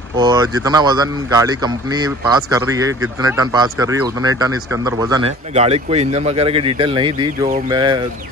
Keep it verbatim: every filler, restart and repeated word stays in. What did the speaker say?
और जितना वज़न गाड़ी कंपनी पास कर रही है, कितने टन पास कर रही है, उतने टन इसके अंदर वज़न है। गाड़ी कोई इंजन वगैरह की डिटेल नहीं दी, जो मैं।